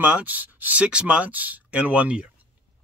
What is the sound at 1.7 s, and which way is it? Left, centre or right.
Speech, right.